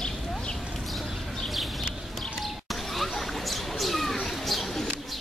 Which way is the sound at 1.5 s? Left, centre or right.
Centre.